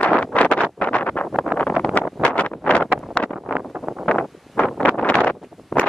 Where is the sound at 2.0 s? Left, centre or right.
Left.